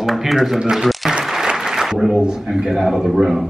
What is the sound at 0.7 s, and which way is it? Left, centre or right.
Applause, centre.